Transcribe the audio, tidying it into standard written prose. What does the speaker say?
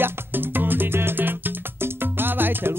Baba.